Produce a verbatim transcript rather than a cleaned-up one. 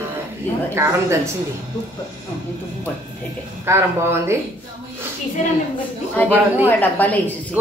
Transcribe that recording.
కారం దంచింది, కారం బాగుంది. అదేమో ఆ డబ్బాలో వేసేసి.